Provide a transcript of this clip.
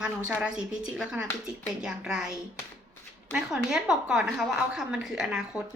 พันธ์ของชาวราศีพิจิกและลัคนาพิจิกเป็นอย่างไร แม่ขออนุญาตบอกก่อนนะคะว่า outcome มันคืออนาคต